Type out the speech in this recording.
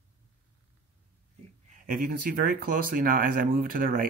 If you can see very closely now as I move to the right,